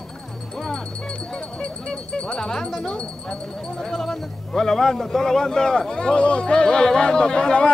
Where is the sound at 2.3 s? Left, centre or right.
Centre.